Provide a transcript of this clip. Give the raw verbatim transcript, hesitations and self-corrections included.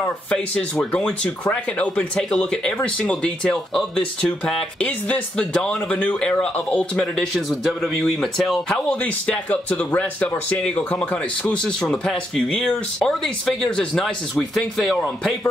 Our faces. We're going to crack it open, take a look at every single detail of this two-pack. Is this the dawn of a new era of Ultimate Editions with W W E Mattel? How will these stack up to the rest of our San Diego Comic-Con exclusives from the past few years? Are these figures as nice as we think they are on paper?